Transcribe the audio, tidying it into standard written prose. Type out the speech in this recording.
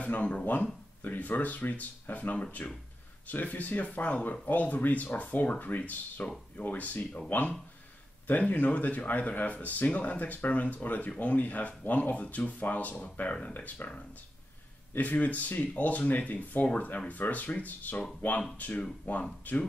Number 1, the reverse reads have number 2. So if you see a file where all the reads are forward reads, so you always see a 1, then you know that you either have a single end experiment or that you only have one of the two files of a paired-end experiment. If you would see alternating forward and reverse reads, so 1, 2, 1, 2,